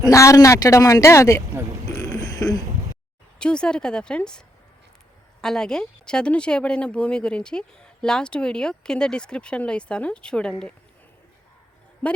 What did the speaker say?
నారు నాటడం అంటే అదే. చూసారు కదా ఫ్రెండ్స్. అలాగే చదును చేయబడిన భూమి గురించి లాస్ట్ వీడియో కింద డిస్క్రిప్షన్లో ఇస్తాను, చూడండి. మరి.